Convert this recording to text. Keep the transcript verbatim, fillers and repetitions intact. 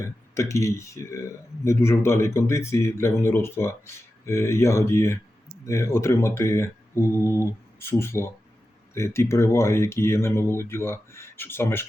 Такій не дуже вдалій кондиції для виноробства ягоді отримати у сусло ті переваги, які ними володіла саме.